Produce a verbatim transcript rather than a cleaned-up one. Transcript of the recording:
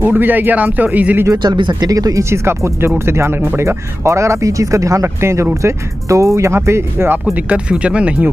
उठ भी जाएगी आराम से और ईजिली जो है चल भी सकती है, ठीक है। तो इस चीज़ का आपको ज़रूर से ध्यान रखना पड़ेगा और अगर आप ये चीज़ का ध्यान रखते हैं ज़रूर से तो यहाँ पे आपको दिक्कत फ्यूचर में नहीं होगी।